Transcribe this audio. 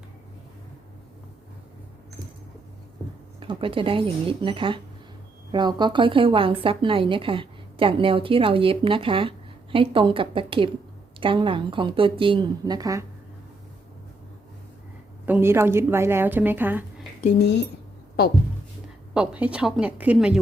เขาก็จะได้อย่างนี้นะคะ เราก็ค่อยๆวางซับในเนี่ยค่ะ จากแนวที่เราเย็บนะคะ ให้ตรงกับตะเข็บกลางหลังของตัวจริงนะคะ ตรงนี้เรายึดไว้แล้วใช่ไหมคะ ทีนี้ตบให้ช็อคเนี่ยขึ้นมาอยู่